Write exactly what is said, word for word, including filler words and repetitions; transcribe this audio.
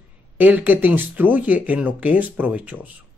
El que te instruye en lo que es provechoso.